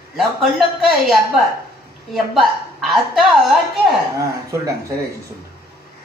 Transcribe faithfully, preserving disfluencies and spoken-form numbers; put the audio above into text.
லொக்க லொக்க எப்ப எப்ப அத்தா. ஆ சொல்லிட்டாங்க, சரியாயிடுச்சு சொல்லு.